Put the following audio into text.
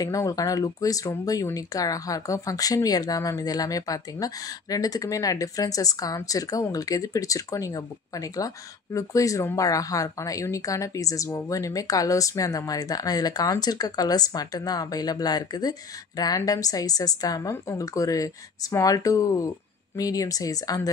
பார்த்தீங்கன்னா உங்களுக்கான look wise ரொம்ப யூனிக்காக அழகாக இருக்கும். ஃபங்க்ஷன் வியர் தான் மேம் இது எல்லாமே. பார்த்தீங்கன்னா ரெண்டுத்துக்குமே நான் டிஃப்ரென்சஸ் காமிச்சிருக்கேன். உங்களுக்கு எது பிடிச்சிருக்கோ நீங்கள் புக் பண்ணிக்கலாம். லுக் வைஸ் ரொம்ப அழகாக இருக்கும். ஆனால் யூனிக்கான பீசஸ் ஒவ்வொன்றுமே கலர்ஸுமே அந்த மாதிரி தான். நான் இதில் காமிச்சிருக்க கலர்ஸ் மட்டும்தான் அவைலபிளாக இருக்குது. ரேண்டம் சைஸஸ் தான் மேம். உங்களுக்கு ஒரு small to medium size அந்த.